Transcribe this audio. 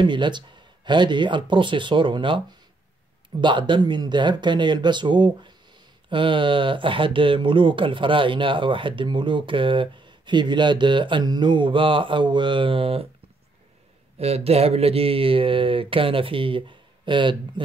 شملت هذه ال processeur هنا بعضا من ذهب كان يلبسه أحد ملوك الفراعنة أو أحد الملوك في بلاد النوبة، أو الذهب الذي كان في.